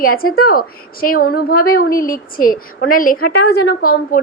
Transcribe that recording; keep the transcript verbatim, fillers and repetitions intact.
গেছে তো সেই অনুভবে উনি লিখছে, ওনার লেখাটাও যেন কম।